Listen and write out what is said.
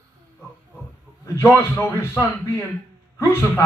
Rejoicing over his son being crucified.